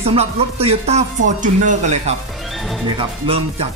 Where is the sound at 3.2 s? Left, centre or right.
Centre.